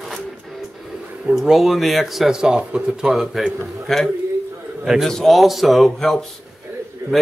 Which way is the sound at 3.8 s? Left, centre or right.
Centre.